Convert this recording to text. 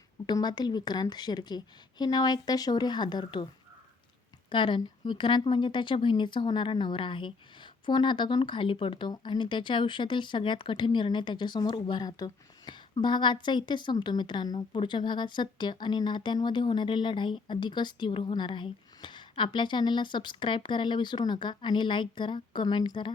कुटुंबातील विक्रांत शिर्के. हे नाव ऐकता शौर्य हादरतो, कारण विक्रांत म्हणजे त्याच्या बहिणीचा होणारा नवरा आहे. फोन हातातून खाली पडतो आणि त्याच्या आयुष्यातील सगळ्यात कठीण निर्णय त्याच्यासमोर उभा राहतो. भाग आजचा इथेच संपतो मित्रांनो. पुढच्या भागात सत्य आणि नात्यांमध्ये होणारी लढाई अधिकच तीव्र होणार आहे. आपल्या चॅनलला सबस्क्राईब करायला विसरू नका आणि लाईक करा, कमेंट करा.